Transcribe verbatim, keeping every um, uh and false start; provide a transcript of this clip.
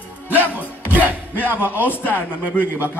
Level. Yeah. Me have a house style, man. Me bring it back.